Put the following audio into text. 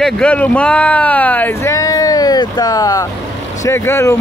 Chegando mais, eita! Chegando.